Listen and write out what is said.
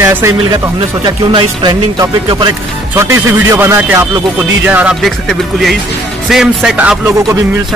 ऐसे ही मिल गया, तो हमने सोचा क्यों ना इस ट्रेंडिंग टॉपिक के ऊपर एक छोटी सी वीडियो बना के आप लोगों को दी जाए। और आप देख सकते हैं बिल्कुल यही सेम सेट आप लोगों को भी मिल।